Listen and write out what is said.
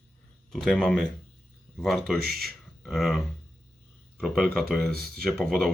Tutaj mamy wartość, kropelka to jest ciepła woda.